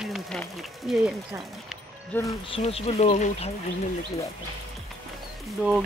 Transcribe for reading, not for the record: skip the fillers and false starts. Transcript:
इंसान है। ये इंसान जो सुबह सुबह लोगों को उठा के घूमने लेके जाता है। लोग।